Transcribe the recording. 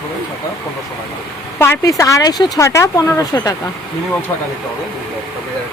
ছটা 1500 টাকা। Per piece 250, ছটা 1500 টাকা। মিনিমাম ছটা নিতে হবে। তবে।